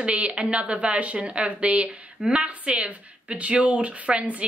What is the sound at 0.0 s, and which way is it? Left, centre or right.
Speech, right.